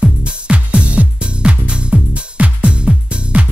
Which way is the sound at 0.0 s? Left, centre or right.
Right.